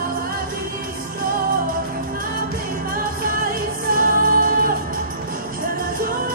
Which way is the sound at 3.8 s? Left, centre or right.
Right.